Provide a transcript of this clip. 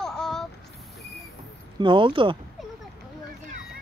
Ne oldu? Benim kaçmam lazım.